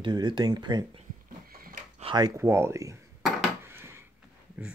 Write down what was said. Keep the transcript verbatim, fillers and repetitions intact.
Dude, this thing print high quality.